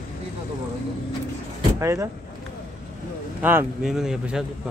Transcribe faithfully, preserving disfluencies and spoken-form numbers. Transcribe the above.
Qayerda? Ha, men bilan gaplashadi.